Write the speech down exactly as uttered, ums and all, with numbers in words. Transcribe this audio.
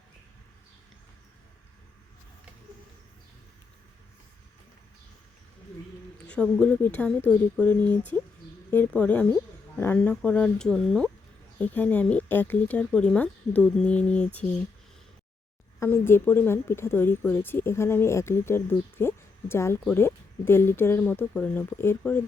সবগুলো পিঠা আমি তৈরি করে নিয়েছি। এরপরে আমি রান্না করার জন্য এখানে আমি এক লিটার পরিমাণ দুধ নিয়ে নিয়েছি। আমি যে পরিমাণ পিঠা তৈরি করেছি এখানে আমি এক লিটার দুধকে জাল করে দেড় লিটারের মতো করে নেব। এরপরে।